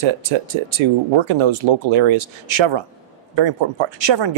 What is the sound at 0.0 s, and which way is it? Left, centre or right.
Speech, right.